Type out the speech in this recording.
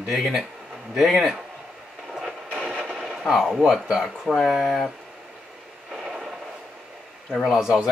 Digging it. Digging it. Oh, what the crap. I realized I was